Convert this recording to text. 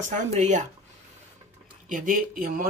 Saa mmerɛ yi a yɛde yɛn.